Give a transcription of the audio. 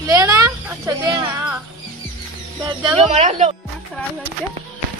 लेना? अच्छा, देना, हाँ। बैठ जाओ। लो महाराज, लो। खराब कर दिया।